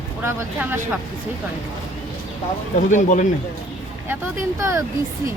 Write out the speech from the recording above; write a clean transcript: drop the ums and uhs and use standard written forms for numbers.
ওরা বলছে আমরা সব কিছুই করে দেবো। এতদিন বলেন নাই? এতদিন তো দিছি।